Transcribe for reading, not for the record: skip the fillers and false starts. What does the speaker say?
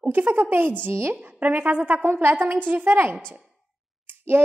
O que foi que eu perdi pra minha casa estar completamente diferente? E